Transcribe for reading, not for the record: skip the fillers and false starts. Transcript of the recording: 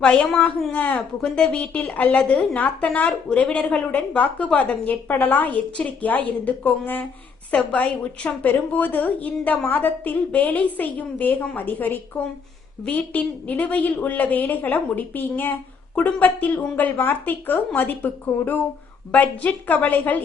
வயமாகுங்க. புகுந்த வீட்டில் அல்லது நாத்தனார் உறவினர்களுடன் வாக்குவாதம் ஏற்படலாம். எச்சரிக்கையா இருந்துக்கோங்க. செவ்வாய் உச்சம் பெறும்போது இந்த மாதத்தில் வேலை செய்யும் வேகம் அதிகரிக்கும். வீட்டின் நிலுவையில் உள்ள வேலைகளை முடிப்பீங்க. குடும்பத்தில் உங்கள் வார்த்தைக்கு மதிப்பு கூடும். பட்ஜெட் கவலைகள்.